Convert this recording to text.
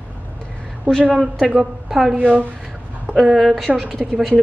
Używam tego Palio książki takiej właśnie do